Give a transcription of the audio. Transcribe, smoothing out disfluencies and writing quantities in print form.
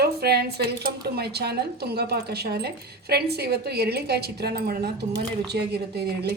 Hello friends, welcome to my channel Tunga Pakashale. Friends, ಇವತ್ತು ಎರಳಿಕಾಯಿ ಚಿತ್ರಾನ್ನ ಮಾಡೋಣ. ತುಂಬಾ ರುಚಿಯಾಗಿರುತ್ತೆ ಇದು.